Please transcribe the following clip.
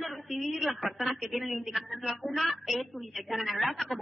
Recibir las personas que tienen la indicación de vacuna es una inyección en el brazo, como